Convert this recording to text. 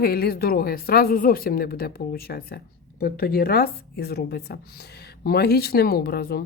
Или з дороги. Сразу зовсім не буде получатися. От тоді раз — і зробиться. Магічним образом.